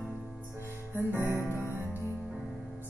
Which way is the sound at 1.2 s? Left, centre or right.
Left.